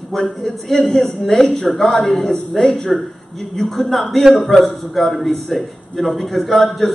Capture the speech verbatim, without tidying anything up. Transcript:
When it's in His nature, God in His nature, you, you could not be in the presence of God and be sick, you know, because God just